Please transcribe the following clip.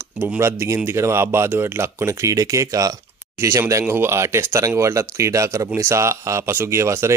බුම්රාත් දිගින් දිගටම ආබාධ වලට ලක්වන ක්‍රීඩකයෙක්. විශේෂයෙන්ම දැන් ඔහු ටෙස්ට් තරඟ වලටත් ක්‍රීඩා කරපු නිසා පසුගිය වසරේ.